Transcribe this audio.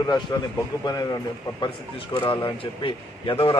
రాష్ట్రాన్ని బొగ్గు పరిస్థితి తీసుకురావాలని చెప్పి ఎదవ.